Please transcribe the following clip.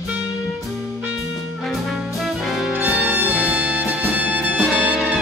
(no speech)